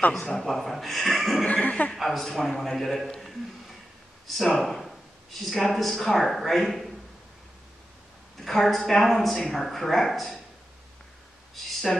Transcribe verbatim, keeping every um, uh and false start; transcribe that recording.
Okay, stop laughing. I was twenty when I did it. So, she's got this cart, right? The cart's balancing her, correct? She's seven.